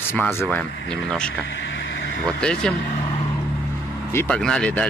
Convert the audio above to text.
Смазываем немножко вот этим. И погнали дальше.